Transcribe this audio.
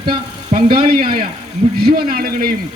പങ്കാളിയായ മുഴുവൻ ആളുകളെയും.